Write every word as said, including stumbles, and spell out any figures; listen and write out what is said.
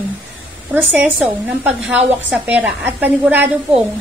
proseso ng paghawak sa pera at panigurado pong